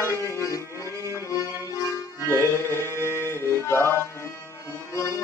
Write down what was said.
જય.